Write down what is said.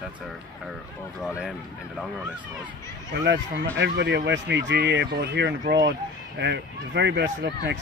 That's our overall aim in the long run, I suppose. Well, lads, from everybody at Westmeath GAA, both here and abroad, the very best of luck next